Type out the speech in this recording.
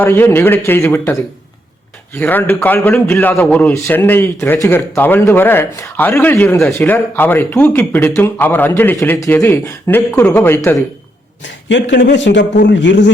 நெகிழச் செய்துவிட்டது. இரண்டு கால்களும் இல்லாத ஒரு சென்னை ரசிகர் தவழ்ந்து வர அருகில் இருந்த சிலர் அவரை தூக்கி பிடித்தும் அவர் அஞ்சலி செலுத்தியது நெக்குருக வைத்தது. ஏற்கனவே சிங்கப்பூரில் இறுதி